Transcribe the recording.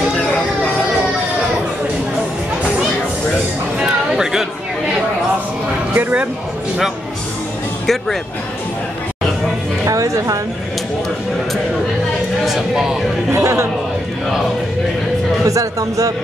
Pretty good. Good rib? Yeah. Good rib. How is it, hon? It's a bomb. Was that a thumbs up?